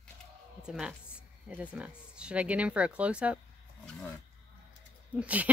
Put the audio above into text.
It's a mess. It is a mess. Should I get in for a close-up? Oh, no.